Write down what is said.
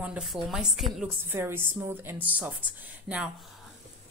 Wonderful. My skin looks very smooth and soft. Now,